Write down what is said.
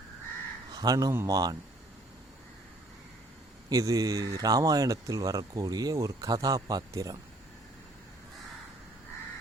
ஹனுமான். இது ராமாயணத்தில் வரக்கூடிய ஒரு கதாபாத்திரம்.